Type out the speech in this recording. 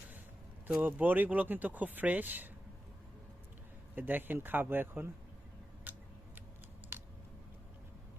তো বড়িগুলো কিন্তু খুব ফ্রেশ, দেখেন খাবো এখন।